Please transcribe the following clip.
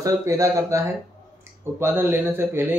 फसल पैदा करता है। उत्पादन लेने से पहले।